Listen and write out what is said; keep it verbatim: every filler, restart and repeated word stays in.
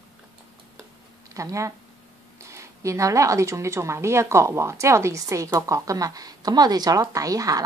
咁樣。然後咧，我哋仲要做埋呢一角喎，即係我哋四個角噶嘛。咁我哋就攞底下。